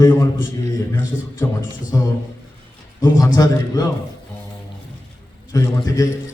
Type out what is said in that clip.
저희 영화를 보시기 예매하셔서 극장 와주셔서 너무 감사드리고요. 저희 영화 되게